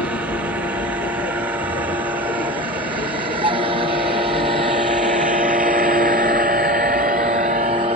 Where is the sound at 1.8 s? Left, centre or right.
Centre.